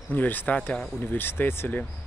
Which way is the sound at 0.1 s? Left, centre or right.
Left.